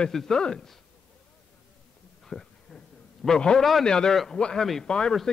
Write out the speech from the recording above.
Sons. But hold on now. There are, what, how many? 5 or 6?